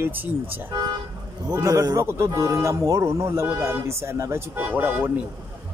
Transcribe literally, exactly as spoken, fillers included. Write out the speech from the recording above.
Yo tshintsha. Zwino vhathu vha khou ṱoḓa uri nga muholo honouḽa we vha ambisana vha tshi khou hola wone.